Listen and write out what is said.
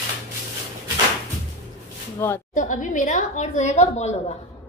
बहुत। तो अभी मेरा और जोया का बॉल होगा।